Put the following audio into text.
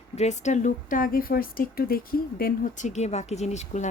ড্রেসটার লুকটা আগে ফার্স্ট একটু দেখি, দেন হচ্ছে গিয়ে বাকি জিনিসগুলো।